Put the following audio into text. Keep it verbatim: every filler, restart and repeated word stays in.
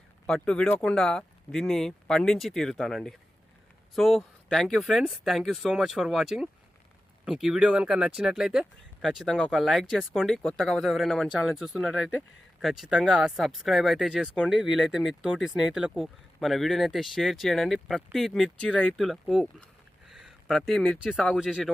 పట్టు విడవకుండా దీన్ని పండించి తీరుతానండి. So thank you friends, thank you so much for watching. మీకు ఈ వీడియో కనుక నచ్చినట్లయితే ఖచ్చితంగా ఒక లైక్ చేసుకోండి. కొత్తగా ఎవరైనా మన ఛానల్ చూస్తున్నట్లయితే ఖచ్చితంగా సబ్స్క్రైబ్ అయితే చేసుకోండి. వీలైతే మీ తోటి స్నేహితులకు మన వీడియోని అయితే షేర్ చేయండి. ప్రతి మిర్చి రైతులకు, ప్రతి మిర్చి సాగు చేసేటువంటి.